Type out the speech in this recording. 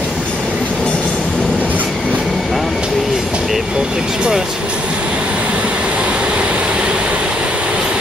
And the Airport Express.